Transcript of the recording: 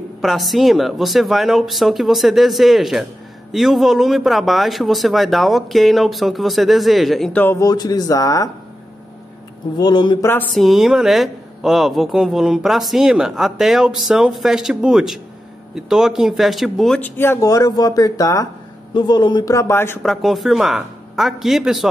Para cima, você vai na opção que você deseja. E o volume para baixo, você vai dar OK na opção que você deseja. Então eu vou utilizar o volume para cima, né? Ó, vou com o volume para cima até a opção Fastboot. E tô aqui em Fastboot e agora eu vou apertar no volume para baixo para confirmar. Aqui, pessoal,